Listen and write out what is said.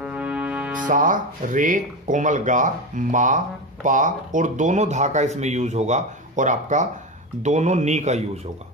सा, रे, कोमल गा, मा, पा और दोनों धा का इसमें यूज होगा और आपका दोनों नी का यूज होगा।